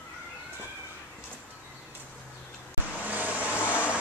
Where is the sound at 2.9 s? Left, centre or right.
Right.